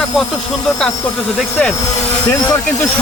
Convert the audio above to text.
কত সুন্দর কাজ করতেছে দেখছেন, সেন্সর কিন্তু।